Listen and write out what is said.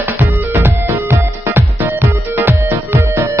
(no speech)